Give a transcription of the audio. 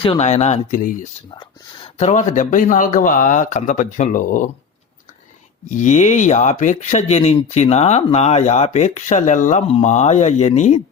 నాయన అని తెలియజేస్తున్నారు. తర్వాత 74వ కంద పద్యంలో ఏ యాపేక్ష జనించినా నా యాపేక్షలెల్ల మాయయని.